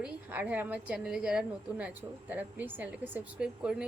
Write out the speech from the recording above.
আর হ্যাঁ, আমার চ্যানেলে যারা নতুন আছো তারা প্লিজ চ্যানেলটাকে সাবস্ক্রাইব করে নিও।